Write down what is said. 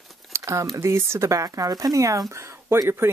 these to the back. Now, depending on what you're putting